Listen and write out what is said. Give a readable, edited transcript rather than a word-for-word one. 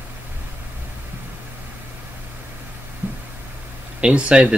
Inside the